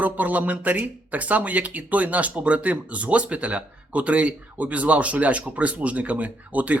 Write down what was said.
Європарламентарі, так само як і той наш побратим з госпіталя, котрий обізвав Шулячку прислужниками отих.